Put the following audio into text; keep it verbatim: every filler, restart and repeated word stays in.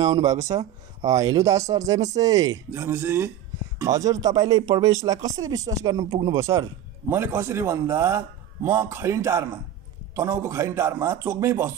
आउनुभएको छ। हेलुदास सर, जय मसीह। जय मसीह। हजुर, तपाईँले प्रभु येशूलाई कसरी विश्वास गर्नु पुग्नुभयो सर? मैले कसरी भन्दा म खैन्टारमा, तनहुँको खैन्टारमा चोकमै बस्छु।